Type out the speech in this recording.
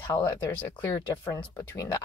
Tell that there's a clear difference between the